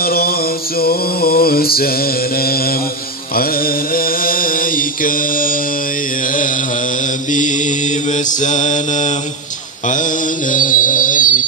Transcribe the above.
Rasul salam alaika, ya Habib salam alaika.